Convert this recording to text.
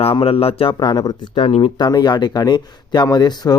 रामलल्लाच्या प्राणप्रतिष्ठा निमित्तानं या ठिकाणी त्यामध्ये.